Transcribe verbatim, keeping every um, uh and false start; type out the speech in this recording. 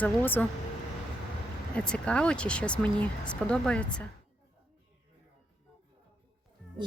Завозу. Цікаво, чи щось мені сподобається.